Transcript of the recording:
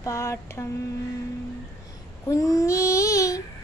പാഠം. കുഞ്ഞീ.